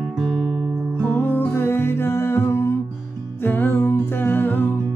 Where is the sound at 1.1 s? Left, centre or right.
Left.